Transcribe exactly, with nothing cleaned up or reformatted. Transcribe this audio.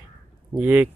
ये।